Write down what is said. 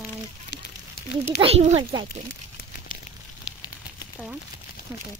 दीदी का ही मोटरसाइकिल। तो।